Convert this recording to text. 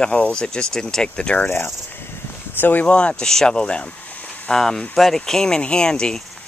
The holes, it just didn't take the dirt out. So we will have to shovel them. But it came in handy.